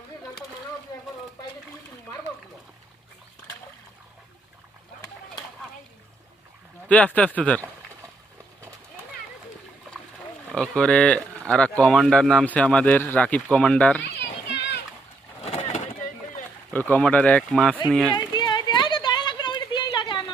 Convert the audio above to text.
তুই আস্তে আস্তে ধর। ও করে আর এক কমান্ডার নামছে আমাদের, রাকিব কমান্ডার। ওই কমান্ডার এক মাছ নিয়ে।